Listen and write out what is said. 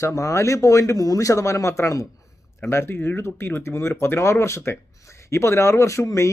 4.3% മാത്രമാണെന്ന്. 2007 തൊട്ട് 23 വരെ 16 വർഷത്തെ, ഈ 16 വർഷവും.